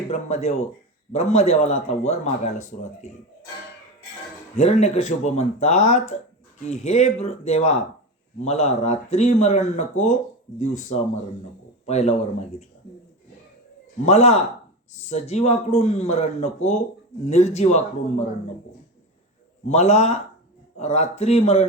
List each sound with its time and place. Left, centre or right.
0.1 s a man's voice: left
4.5 s a man's voice: left
14.0 s a man's voice: left
19.6 s a man's voice: left